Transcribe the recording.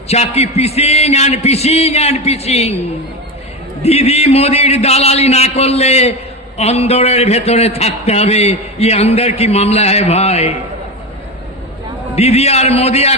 চাকি পিসিং and পিসিং and পিসিং। দিদি মোদির দালালি না করলে অন্দরের ভেতরে থাকতে হবে। ये अंदर की मामला है ভাই। দিদি আর মোদি।